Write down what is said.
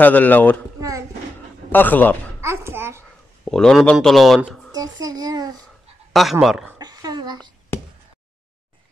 هذا اللون؟ أخضر. أخضر. ولون البنطلون؟ أحمر. أحمر.